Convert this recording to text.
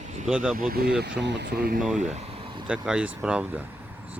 Zgoda buduje, przemoc rujnuje. I taka jest prawda.